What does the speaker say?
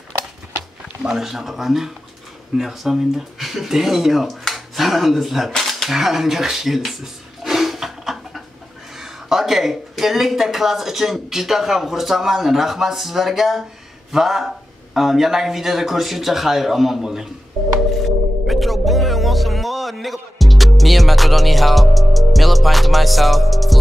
Mana shunaqa qani. Bunday qilsam endi. Yo'q. Salom do'stlar. Kanalimga xush kelibsiz. Okay, 50 ta klass uchun juda ham xursandman. Rahmat sizlarga va yanagi videoda ko'rishguncha xayr, omon bo'ling. Metro Boomin want some more, nigga. Me and Metro don't need help. Mail a pint to myself.